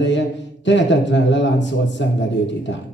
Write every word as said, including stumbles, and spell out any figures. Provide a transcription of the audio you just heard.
Ereje, tehetetlen leláncolt szenvedő titán.